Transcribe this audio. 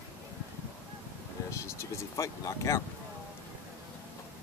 Yeah, she's too busy fighting, not count.